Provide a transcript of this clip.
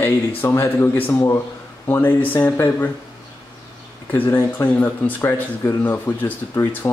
80. So I'm gonna have to go get some more 180 sandpaper because it ain't cleaning up them scratches good enough with just the 320.